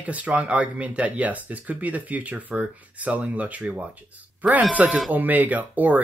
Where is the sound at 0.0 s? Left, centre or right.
Right.